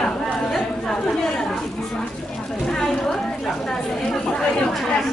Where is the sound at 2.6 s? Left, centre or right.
Centre.